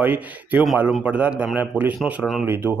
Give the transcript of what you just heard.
હોય એવું માલુમ પડતા તેમણે પોલીસનું શરણું લીધું.